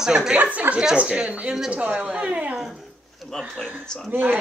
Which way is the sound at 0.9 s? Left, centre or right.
Right.